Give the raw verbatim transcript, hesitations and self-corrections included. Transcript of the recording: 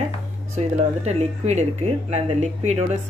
So இதில் வந்துட்டு liquid இருக்குது. நான் இந்த லிக்விடோடு.